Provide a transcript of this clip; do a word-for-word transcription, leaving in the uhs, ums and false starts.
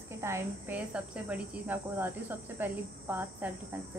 के टाइम पे सबसे बड़ी चीज़ मैं आपको बताती हूँ, सबसे पहली बात सेल्फ डिफेंस।